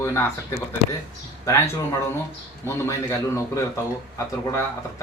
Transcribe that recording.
ಇನ್ನೂ ಆಸಕ್ತಿ ಬರ್ತೈತಿ. ಬ್ರ್ಯಾಂಚ್ಗಳು ಮಾಡೋನು ಮುಂದೆ ಮೈಂದಿಗೆ ಅಲ್ಲೂ ನೌಕರಿ ಇರ್ತಾವೆ, ಅದ್ರ ಕೂಡ ಅದ್ರ.